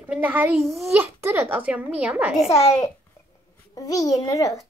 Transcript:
Men det här är jätterött, alltså jag menar det. Det är så här vinrött.